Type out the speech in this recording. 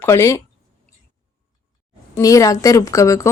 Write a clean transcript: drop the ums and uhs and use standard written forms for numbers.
ಕೊಳ್ಳಿ, ನೀರು ಹಾಕದೆ ರುಬ್ಕೋಬೇಕು.